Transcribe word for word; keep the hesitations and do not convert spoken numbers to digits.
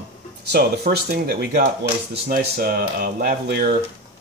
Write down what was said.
So the first thing that we got was this nice uh, uh, lavalier.